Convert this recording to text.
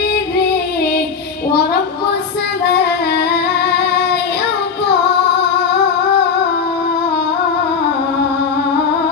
ورب السماء.